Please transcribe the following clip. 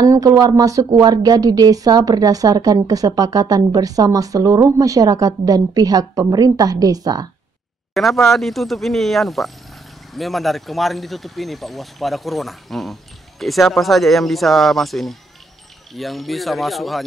Keluar masuk warga di desa berdasarkan kesepakatan bersama seluruh masyarakat dan pihak pemerintah desa. Kenapa ditutup ini anu, Pak? Memang dari kemarin ditutup ini, Pak, waspada corona. Siapa saja yang bisa masuk ini? Yang bisa masuk hanya